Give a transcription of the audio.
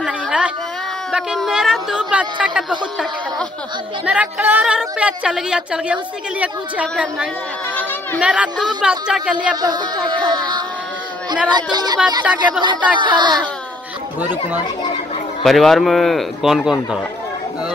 नहीं है, बाकी मेरा दो बच्चा का बहुत अखर है। मेरा करोड़ों रुपया चल गया, उसी के लिए कुछ अखर नहीं है। मेरा दो बच्चा के लिए बहुत अखर है, मेरा दो बच्चा के बहुत अखर है। गौरव कुमार। परिवार में कौन कौन था?